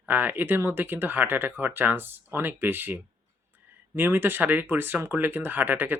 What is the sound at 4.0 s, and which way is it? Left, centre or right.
Speech, right.